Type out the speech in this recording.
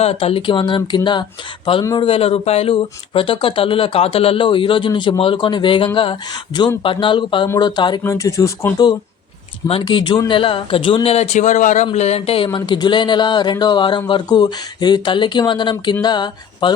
తల్లికి వందనం కింద 13,000 రూపాయలు ప్రతి ఒక్క తల్లుల ఖాతాలలో ఈ రోజు నుంచి మొదలుకొని వేగంగా జూన్ 14, 13వ తారీఖు నుంచి చూసుకుంటూ మనకి జూన్ నెల చివరి వారం లేదంటే మనకి జూలై నెల రెండో వారం వరకు ఈ తల్లికి వందనం కింద.